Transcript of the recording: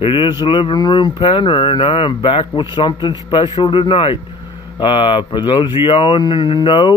It is the Living Room Panner, and I am back with something special tonight. For those of y'all in the know,